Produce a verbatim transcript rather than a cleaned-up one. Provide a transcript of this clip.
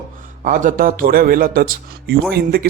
आज आता थोड्या वेळातच युवा हिंद.